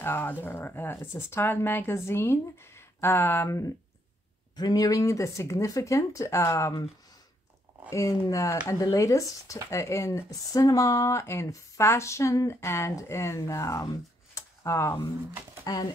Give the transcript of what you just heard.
It's a style magazine premiering the significant and the latest in cinema, in fashion, and in